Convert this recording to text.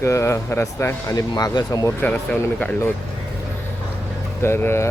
रस्ता आहे आणि मागं समोरच्या रस्त्यावरून मी काढलं होतं. तर.